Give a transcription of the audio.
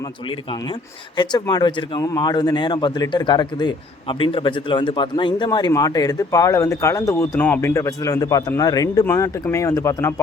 சொல்லியிருக்காங்க. ஹெச்எஃப் மாடு வச்சுருக்கவங்க மாடு வந்து நேரம் 10 லிட்டர் கறக்குது அப்படின்ற பட்சத்தில் வந்து பார்த்தோம்னா இந்த மாதிரி மாட்டை எடுத்து பாலை வந்து கலந்து ஊற்றணும் அப்படின்ற பட்சத்தில் வந்து பார்த்தோம்னா ரெண்டு மாட்டுக்குமே வந்து பார்த்தோம்னா.